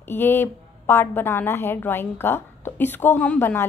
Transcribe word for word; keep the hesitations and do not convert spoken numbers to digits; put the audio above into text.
ये पार्ट बनाना है ड्राइंग का, तो इसको हम बना।